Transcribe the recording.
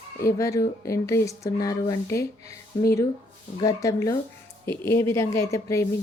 ఎవరు ఎంట్రీ ఇస్తున్నారు అంటే మీరు గతంలో ఏ విధంగా అయితే ప్రేమించారో.